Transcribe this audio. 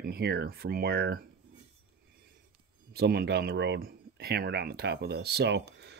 In here from where someone down the road hammered on the top of this. So